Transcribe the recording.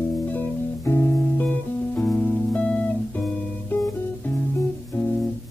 (no speech)